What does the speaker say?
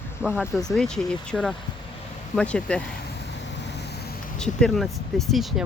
Багато звичаїв. Вчора, бачите, 14 січня.